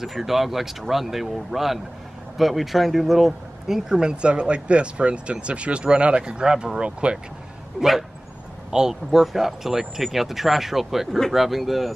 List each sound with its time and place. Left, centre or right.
0.0 s speech: centre; by 7.2 s right
8.6 s a sound: centre
9.1 s speech: centre